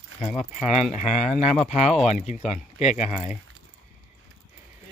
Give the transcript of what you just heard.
หามะพร้าวหาน้ำมะพร้าวอ่อนกินก่อน แก้กระหาย